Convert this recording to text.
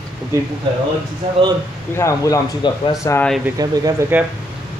Thông tin cụ thể hơn, chính xác hơn, quý khách hàng vui lòng truy cập website www.